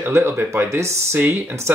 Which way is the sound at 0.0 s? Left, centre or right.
Right.